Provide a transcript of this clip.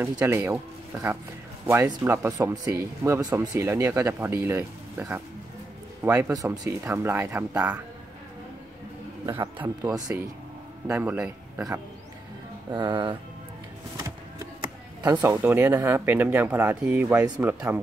ที่จะเหลวนะครับ ไว้สำหรับผสมสีเมื่อผสมสีแล้วเนี่ยก็จะพอดีเลยนะครับ ไว้ผสมสีทำลายทำตา นะครับทำตัวสี ได้หมดเลยนะครับ ทั้งสองตัวนี้นะฮะเป็นน้ำยางพาราที่ไว้สำหรับทำ